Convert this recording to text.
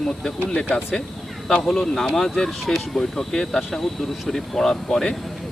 মধ্যে উল্লেখ আছে, তা হলো নামাজের শেষ বৈঠকে তাশাহুদ দুরূদ শরীফ পড়ার পরে।